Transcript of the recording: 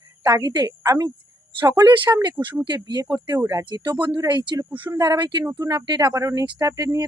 তাগিদে আমি সকলের সামনে কুসুমকে বিয়ে করতেও রাজি। তো বন্ধুরা, এই ছিল কুসুম ধারাবাহিকের নতুন আপডেট। আবারও নেক্সট আপডেট নিয়ে।